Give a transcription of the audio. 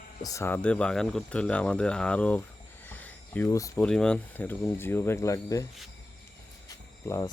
ছাদে বাগান করতে হলে আমাদের আরও হিউজ পরিমাণ এরকম জিও ব্যাগ লাগবে, প্লাস।